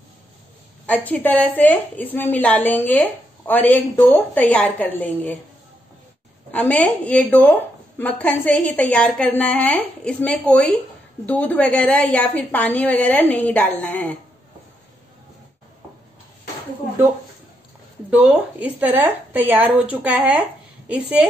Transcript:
अच्छी तरह से इसमें मिला लेंगे और एक डो तैयार कर लेंगे। हमें ये डो मक्खन से ही तैयार करना है, इसमें कोई दूध वगैरह या फिर पानी वगैरह नहीं डालना है। डो इस तरह तैयार हो चुका है। इसे